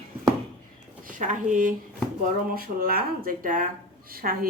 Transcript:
শাহি গরম মশলা, যেটা শাহি।